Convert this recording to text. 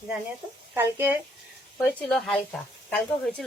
জানিও তো। কালকে হয়েছিল হালকা, কালকে হয়েছিল।